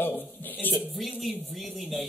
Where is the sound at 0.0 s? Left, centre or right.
Left.